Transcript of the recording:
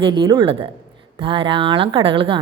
ഗലിയിലുള്ളത്. ധാരാളം കടകൾ കാണാം.